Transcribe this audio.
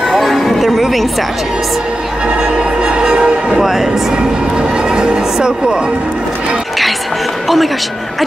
They're moving statues. What? So cool. Guys, oh my gosh, I